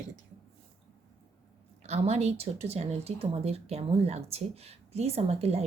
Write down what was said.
দিও। আমার এই ছোট্ট চ্যানেলটি তোমাদের কেমন লাগছে, প্লিজ আমাকে লাইক।